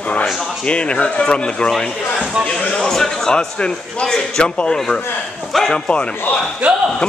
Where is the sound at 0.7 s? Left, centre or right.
Left.